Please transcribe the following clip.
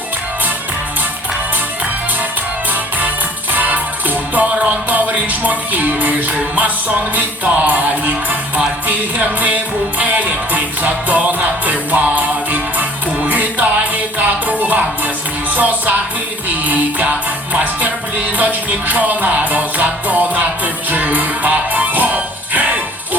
У Торонто в Річмонд Хілі жив масон Віталік, офігенний був електрик, задонатив Мавік. У Віталіка друган є з Місосаги Вітя, мастер пліточник, що надо, задонатив джипа. Гоп, гей!